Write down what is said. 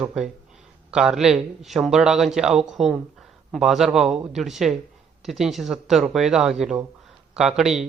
रुपये. कारले 100 डागांची आवक होऊन बाजारभाव 150 ते 370 रुपये 10 किलो. काकडी.